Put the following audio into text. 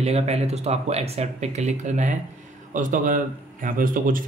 मिलेगा। पहले दोस्तों आपको एक्सेप्ट पे क्लिक करना है। और दोस्तों अगर यहाँ पर दोस्तों कुछ